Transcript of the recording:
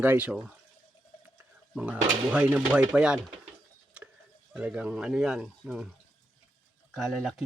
Guys, oh. Mga buhay na buhay pa yan. Talagang ano yan. Kalalaki.